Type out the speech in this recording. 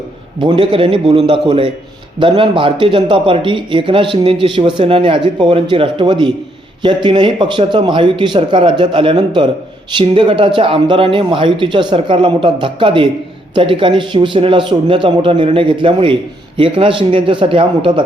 भोंडेकर यांनी बोलून दाखवलं आहे. दरम्यान भारतीय जनता पार्टी, एकनाथ शिंदेंची शिवसेना आणि अजित पवारांची राष्ट्रवादी या तीनही पक्षाचं महायुती सरकार राज्यात आल्यानंतर शिंदे गटाच्या आमदाराने महायुतीच्या सरकारला मोठा धक्का देत त्या ठिकाणी शिवसेनेला सोडण्याचा मोठा निर्णय घेतल्यामुळे एकनाथ शिंदे यांच्यासाठी हा मोठा धक्का.